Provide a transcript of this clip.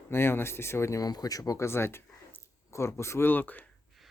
В наявності сьогодні вам хочу показати корпус вилок.